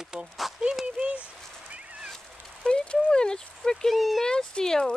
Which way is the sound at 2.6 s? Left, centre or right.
Left.